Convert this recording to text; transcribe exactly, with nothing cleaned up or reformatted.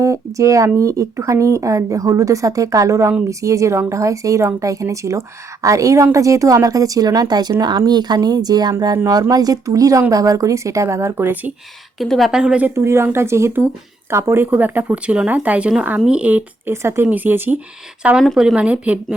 যে আমি একটুখানি হলুদের সাথে কালো রং মিশিয়ে যে রঙটা হয় সেই রঙটা এখানে ছিল। আর এই রঙটা যেহেতু আমার কাছে ছিল না, তাই জন্য আমি এখানে যে আমরা নর্মাল যে তুলি রং ব্যবহার করি সেটা ব্যবহার করেছি। কিন্তু ব্যাপার হলো যে তুলি রঙটা যেহেতু কাপড়ে খুব একটা ফুটছিল না, তাই জন্য আমি এর এর সাথে মিশিয়েছি সামান্য পরিমাণে।